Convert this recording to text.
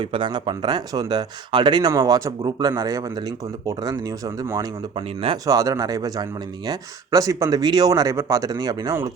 இப்போ தாங்க பண்ணுறேன். ஸோ இந்த ஆல்ரெடி நம்ம வாட்ஸ்அப் குரூப்பில் நிறைய இந்த லிங்க் வந்து போட்டிருந்தேன். இந்த நியூஸை வந்து மார்னிங் வந்து பண்ணியிருந்தேன். ஸோ அதில் நிறைய பேர் ஜாயின் பண்ணியிருந்தீங்க. ப்ளஸ் இப்போ அந்த வீடியோவும் நிறைய பேர் பார்த்துட்டு இருந்தீங்க அப்படின்னா உங்களுக்கு.